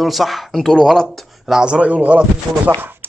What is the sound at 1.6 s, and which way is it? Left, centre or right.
Speech, right.